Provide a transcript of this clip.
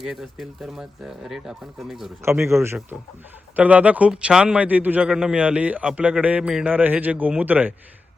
घेत असतील तर मग रेट आपण कमी करू शकतो. कमी करू शकतो. तर दादा, खूप छान माहिती तुझ्याकडनं मिळाली. आपल्याकडे मिळणारं हे जे गोमूत्र आहे.